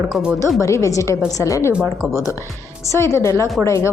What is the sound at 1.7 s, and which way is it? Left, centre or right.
Speech, right.